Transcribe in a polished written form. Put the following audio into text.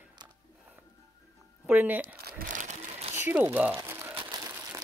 これね、白が、